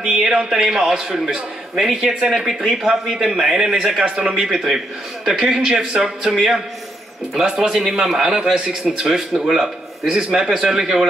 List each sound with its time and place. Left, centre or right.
0.0 s a man's voice: centre
9.0 s a man's voice: centre